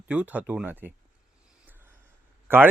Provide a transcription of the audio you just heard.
થતું નથી. કાળી.